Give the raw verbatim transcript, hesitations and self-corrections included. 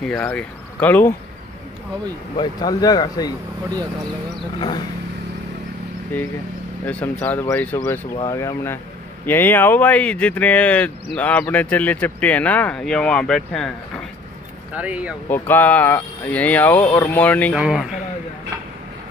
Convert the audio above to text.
ये आ गए कालू। हाँ भाई। भाई चल जाएगा सही, बढ़िया चल लगा। ठीक है। ये शमशाद भाई सुबह सुबह आ गया हमने। यहीं आओ भाई, जितने अपने चले चपटे हैं ना, ये वहाँ बैठे हैं सारे यहीं आओ। वो का यहीं आओ और मॉर्निंग।